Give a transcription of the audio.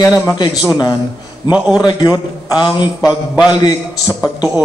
Niya na, mga kaigsunan, mao ra gyud ang pagbalik sa pagtuo.